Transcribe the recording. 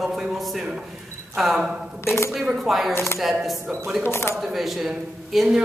Hopefully will soon. Basically requires that this political subdivision in their